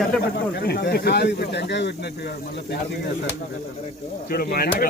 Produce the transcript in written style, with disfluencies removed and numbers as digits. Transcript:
కాదు, ఇప్పుడు టెంకాయ కొట్టినట్టుగా మళ్ళీ ఫెన్సింగ్ వేస్తారు. చూడు మా ఆయన.